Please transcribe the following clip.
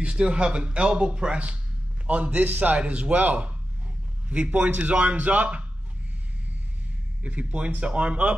You still have an elbow press on this side as well. If he points his arms up, if he points the arm up,